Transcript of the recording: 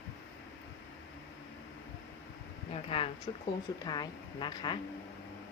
แนวทางชุดโค้งสุดท้ายนะคะ